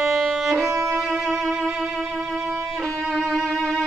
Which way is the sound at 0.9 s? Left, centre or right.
Centre.